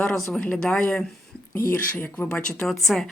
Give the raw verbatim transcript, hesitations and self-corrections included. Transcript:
Зараз виглядає гірше, як ви бачите, оце.